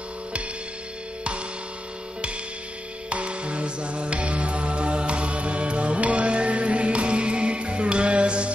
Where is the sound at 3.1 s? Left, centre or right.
Right.